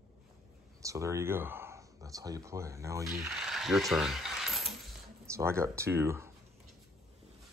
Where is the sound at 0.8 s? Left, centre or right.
Centre.